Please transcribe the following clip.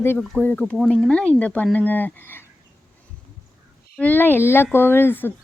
தெய்வ கோயிலுக்கு போனீங்கன்னா இந்த பண்ணுங்கள். ஃபுல்லாக எல்லா கோவில்.